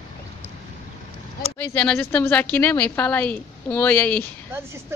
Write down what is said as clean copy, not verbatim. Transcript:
Pois é, nós estamos aqui, né, mãe? Fala aí, um oi aí. Nós estamos.